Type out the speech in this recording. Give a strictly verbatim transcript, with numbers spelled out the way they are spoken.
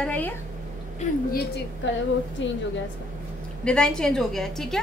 है ये ये वो चेंज हो गया, इसका डिजाइन चेंज हो गया है, ठीक है।